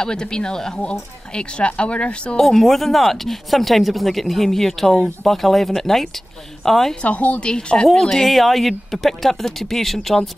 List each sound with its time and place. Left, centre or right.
0.0 s speech: centre
2.4 s speech: centre
7.0 s speech: left; by 10.3 s centre